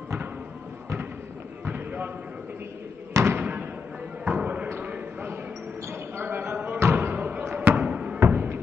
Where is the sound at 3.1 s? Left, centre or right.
Right.